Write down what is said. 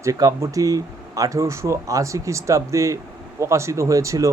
যে কাব্যটি 1880 খ্রিস্টাব্দে প্রকাশিত হয়েছিল।